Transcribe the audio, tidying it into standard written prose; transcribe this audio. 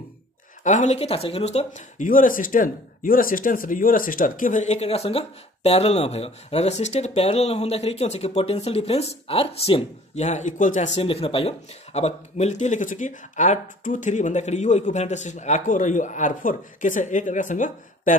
अब हामीलाई के थाहा छ, हेर्नुहोस् त, यो रेसिस्टेन्स र यो रेसिस्टर के भयो, एकअर्कासँग प्यारलमा भयो र रेसिस्टर प्यारलमा हुँदाखेरि के हुन्छ कि potential difference are same, यहाँ इक्वल चाहे सेम लेख्न पाइयो। अब मैले त्यही लेखेको छु कि R23 भन्दाखेरि यो इक्विभ्यालेन्ट रेसिस्टेन्स आएको र यो R4 के छ, एकअर्कासँग।